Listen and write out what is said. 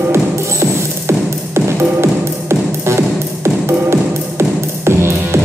(no speech)